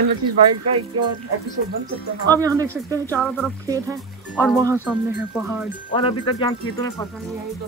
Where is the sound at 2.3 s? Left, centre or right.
Centre.